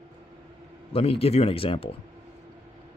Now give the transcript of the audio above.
Let me give you an example.